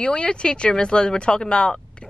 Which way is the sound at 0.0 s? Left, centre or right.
Left.